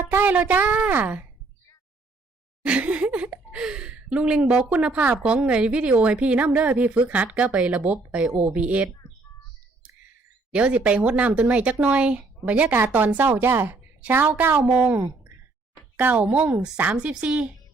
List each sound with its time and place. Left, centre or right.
0.0 s a woman's voice: right
2.6 s speech: centre
10.5 s a woman's voice: centre